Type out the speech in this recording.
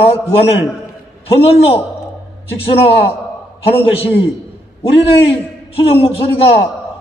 구간을 터널로 직선화하는 것이 우리의 투정 목소리가.